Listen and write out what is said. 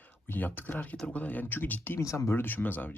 Yaptıkları hareketler o kadar yani çünkü ciddi bir insan böyle düşünmez abi.